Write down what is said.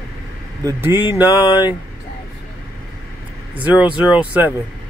The D9007.